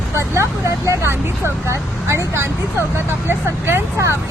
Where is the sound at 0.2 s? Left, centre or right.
Right.